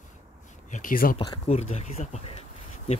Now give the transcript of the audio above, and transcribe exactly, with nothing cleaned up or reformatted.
Jaki zapach, kurde, jaki zapach. Nie.